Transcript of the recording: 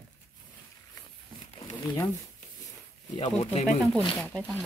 บ่มีหยัง มีอาวุธในมือ ไปทางพุ่นจ้ะ ไปทาง